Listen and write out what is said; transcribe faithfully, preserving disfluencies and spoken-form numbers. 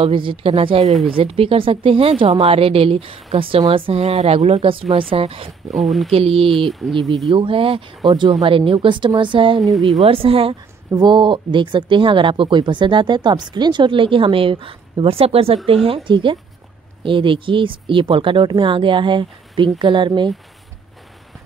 Visit करना चाहे वे visit भी कर सकते हैं। जो हमारे डेली कस्टमर्स हैं, रेगुलर कस्टमर्स हैं, उनके लिए ये वीडियो है। और जो हमारे न्यू कस्टमर्स हैं, न्यू व्यूअर्स हैं, वो देख सकते हैं। अगर आपको कोई पसंद आता है तो आप स्क्रीनशॉट लेके हमें व्हाट्सएप कर सकते हैं, ठीक है। ये देखिए, ये पोल्का डॉट में आ गया है, पिंक कलर में।